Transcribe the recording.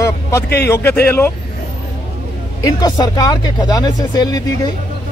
पद के योग्य थे ये लोग, इनको सरकार के खजाने से सैलरी दी गई।